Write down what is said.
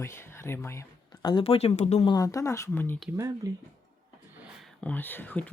Ой, римає. Але потім подумала, та нащо мені ті меблі? Ось, хоч.